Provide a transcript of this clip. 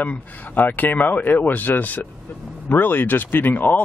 came out, it was just really just beating all